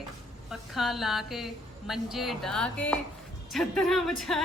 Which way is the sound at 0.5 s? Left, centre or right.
Centre.